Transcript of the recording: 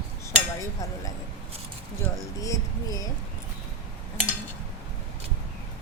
সবারই ভালো লাগে। জল দিয়ে ধুয়ে আমি।